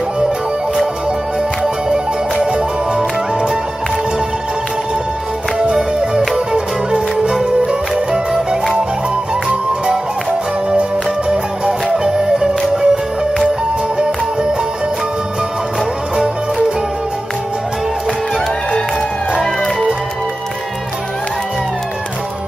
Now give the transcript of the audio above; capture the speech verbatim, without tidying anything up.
(no speech)